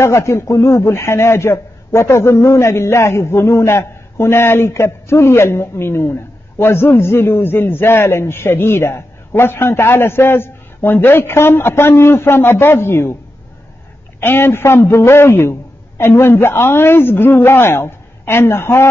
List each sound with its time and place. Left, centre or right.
0.0 s a man's voice: left
14.2 s a man's voice: left